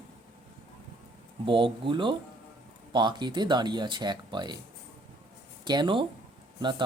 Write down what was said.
বকগুলো পাকেতে দাঁড়িয়ে আছে এক পায়ে। কেন না?